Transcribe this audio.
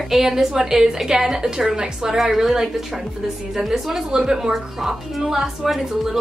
And this one is, again, a turtleneck sweater. I really like the trend for the season. This one is a little bit more cropped than the last one. It's a little